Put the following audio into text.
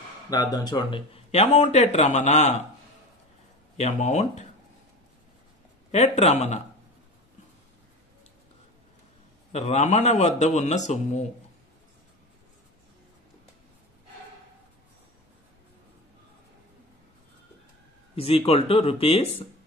రాద్దాం చూడండి. Amount at Ramana, amount at Ramana, Ramana వద్ద ఉన్న సొమ్ము. Is equal to rupees.